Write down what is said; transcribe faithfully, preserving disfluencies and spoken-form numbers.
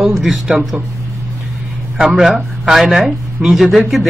দৃষ্টান্ত। আমরা আয়নায় নিজেদেরকে।